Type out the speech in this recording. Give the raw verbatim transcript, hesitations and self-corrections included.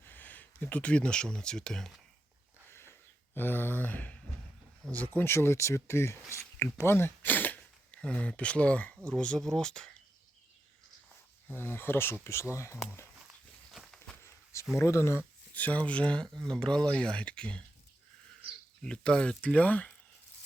І тут видно, що вона цвіте. Е, Закончили цвіти тюльпани. Е, Пішла роза в рост. Е, Хорошо пішла. От. Смородина ця вже набрала ягідки. Літає тля.